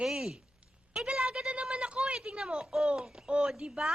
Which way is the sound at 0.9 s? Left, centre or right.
Centre.